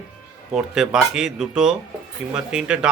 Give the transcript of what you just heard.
পড়তে বাকি দুটো কিংবা তিনটে।